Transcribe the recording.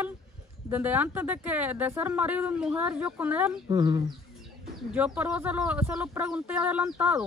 Desde antes de ser marido y mujer, yo con él, yo por eso se lo pregunté adelantado.